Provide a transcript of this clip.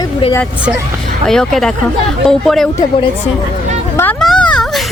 ঘুরে যাচ্ছে। ওই ওকে দেখো, ও উপরে উঠে পড়েছে। মামা।